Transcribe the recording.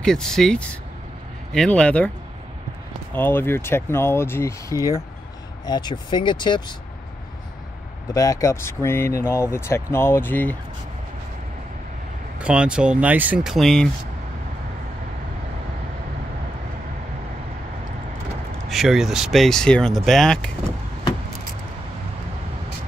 Bucket seats in leather. All of your technology here at your fingertips. The backup screen and all the technology. Console nice and clean. Show you the space here in the back.